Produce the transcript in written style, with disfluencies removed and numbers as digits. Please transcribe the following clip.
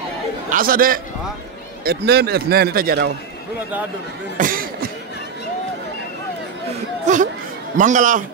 Asa de 2-2 ita jadau. Mangala.